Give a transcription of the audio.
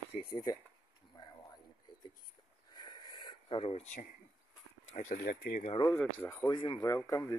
Здесь это моя маленькая, это киска. Короче, это для перегородок. Заходим, welcome.